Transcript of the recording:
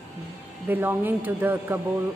Belonging to the